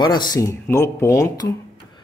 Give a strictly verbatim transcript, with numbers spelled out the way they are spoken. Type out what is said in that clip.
Agora sim, no ponto.